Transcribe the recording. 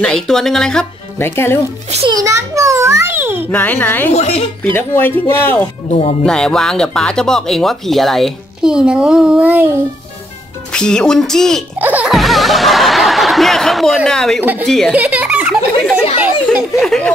ไหนอีกตัวหนึ่งอะไรครับ ไหนแกเร็ว ผีนักมวย ไหนไหนผีนักมวยจริงว่าว นวม ไหนวางเดี๋ยวป๋าจะบอกเองว่าผีอะไร ผีนักมวย ผีอุนจิ เนี่ยข้างบนน่ะมีอุนจิอะ